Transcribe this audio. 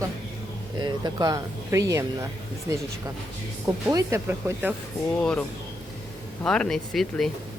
Така приємна знижечка. Купуйте, приходьте в Фору. Гарний, світлий.